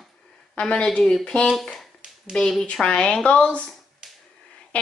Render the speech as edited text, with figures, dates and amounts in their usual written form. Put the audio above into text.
I'm going to do pink baby triangles.